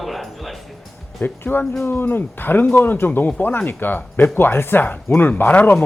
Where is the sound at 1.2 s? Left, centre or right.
Left.